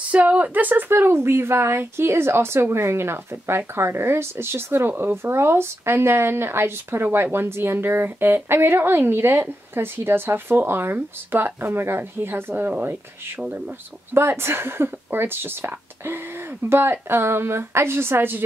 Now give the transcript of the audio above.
So this is little Levi. He is also wearing an outfit by Carter's. It's just little overalls. And then I just put a white onesie under it. I mean, I don't really need it because he does have full arms. But, oh my god, he has little, like, shoulder muscles. But, or it's just fat. But, I just decided to do